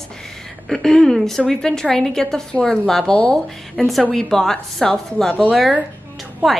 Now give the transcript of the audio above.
So we've been trying to get the floor level, and so we bought self-leveler twice.